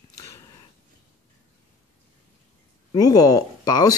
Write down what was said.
如果保险。